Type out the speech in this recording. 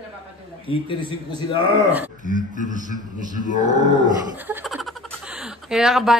Titirisin ko sila! Titirisin ko sila! Kaya nakabahan.